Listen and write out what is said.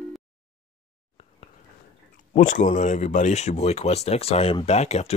What's going on, everybody? It's your boy QuestX. I am back after